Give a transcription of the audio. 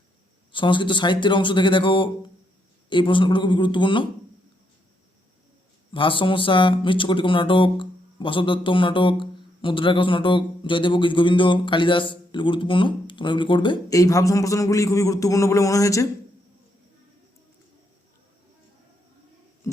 সংস্কৃত সাহিত্যের অংশ থেকে দেখো এই প্রশ্নগুলো খুবই গুরুত্বপূর্ণ। ভাস সমস্যা, মৃচ্ছকটিকম নাটক, বাসবদত্তম নাটক, মুদ্রারাক্ষস নাটক, জয়দেব গোবিন্দ, কালিদাস, এগুলো গুরুত্বপূর্ণ, তোমরা এগুলি করবে। এই ভাব সম্প্রসারণগুলি খুবই গুরুত্বপূর্ণ বলে মনে হয়েছে।